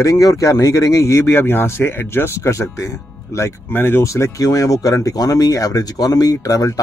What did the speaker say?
करेंगे और क्या नहीं करेंगे ये भी आप यहाँ से एडजस्ट कर सकते हैं। लाइक मैंने जो सिलेक्ट किए हुए हैं वो current economy, average economy, travel.